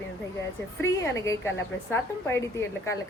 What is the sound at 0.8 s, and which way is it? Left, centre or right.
A woman's voice, centre.